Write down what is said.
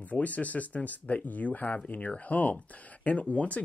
Voice assistants that you have in your home. And once again,